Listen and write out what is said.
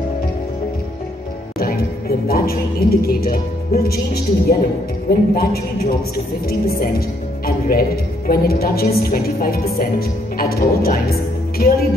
Time, the battery indicator will change to yellow when battery drops to 50% and red when it touches 25%. At all times, clearly.